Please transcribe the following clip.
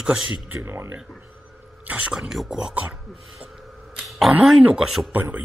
難しいっていうのはね、確かによくわかる。甘いのかしょっぱいのか。